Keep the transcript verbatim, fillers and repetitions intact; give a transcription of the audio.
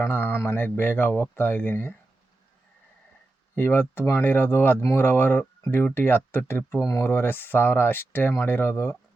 ಕಾರಣ ಮನೆಗೆ ಬೇಗ ಹೋಗ್ತಾ ಇದ್ದೀನಿ. ಇವತ್ತು ಮಾಡಿರೋದು ಹದಿಮೂರು ಅವರ್ ಡ್ಯೂಟಿ, ಹತ್ತು ಟ್ರಿಪ್ಪು, ಮೂರುವರೆ ಸಾವಿರ ಅಷ್ಟೇ ಮಾಡಿರೋದು.